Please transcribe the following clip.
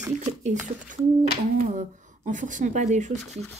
Et surtout en forçant pas des choses qui